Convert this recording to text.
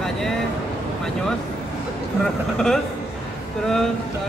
Manyos. Terus.